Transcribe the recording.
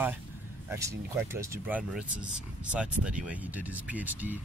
Actually quite close to Brian Maritz's site study where he did his PhD.